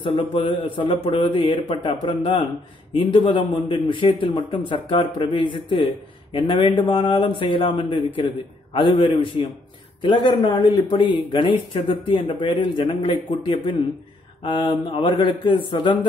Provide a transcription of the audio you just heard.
சொல்லப்படுவது ஏற்பட்ட அப்புறம்தான் இந்து மதம் ஒன்றின் விஷயத்தில் மட்டும் சர்க்கார் பிரவேசித்து என்ன வேண்டுமானாலும் செய்யலாம் என்று இருக்கிறது. அது வேறு விஷயம். திலகர் நாளில் இப்படி கணேஷ் சதுர்த்தி என்ற பெயரில் ஜனங்களை கூட்டிய பின் அவர்களுக்கு சுதந்திர